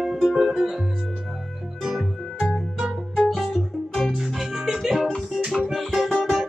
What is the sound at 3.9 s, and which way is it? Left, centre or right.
Music, centre.